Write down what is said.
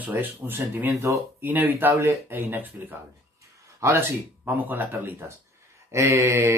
Eso es un sentimiento inevitable e inexplicable. Ahora sí, vamos con las perlitas.